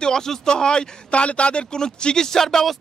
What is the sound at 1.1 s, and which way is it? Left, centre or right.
A man's voice, left.